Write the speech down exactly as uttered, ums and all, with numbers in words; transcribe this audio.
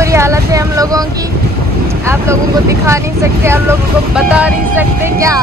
बुरी हालत है हम लोगों की, आप लोगों को दिखा नहीं सकते, आप लोगों को बता नहीं सकते क्या।